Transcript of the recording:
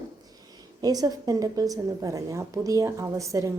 Ace of pentacles എന്ന് പറഞ്ഞാൽ പുതിയ അവസരങ്ങൾ.